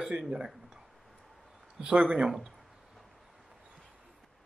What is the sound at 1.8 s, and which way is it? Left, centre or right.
Speech, right.